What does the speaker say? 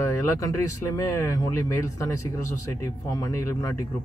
எல்லா கண்ட்ரீஸ்லேயுமே only males தானே secret society form பண்ணி இலுமினாட்டி குரூப்.